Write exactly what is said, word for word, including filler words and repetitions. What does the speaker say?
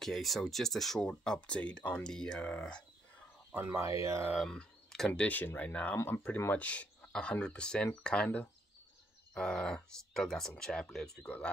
Okay, so just a short update on the uh, on my um, condition right now. I'm, I'm pretty much a hundred percent, kinda. Uh, still got some chapped lips because I.